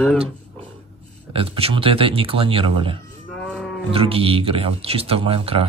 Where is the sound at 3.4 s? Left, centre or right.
Centre.